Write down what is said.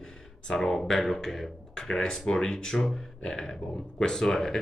Sarò bello che crespo, riccio, boh, questo è.